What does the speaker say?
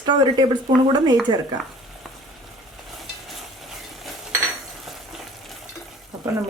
1 table spoon കൂടെ നെയ്യ് ചേർക്കാം. അപ്പം